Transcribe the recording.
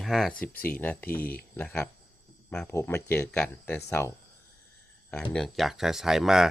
54 นาทีนะครับ มาพบมาเจอกันแต่เช้า เนื่องจากสายๆมา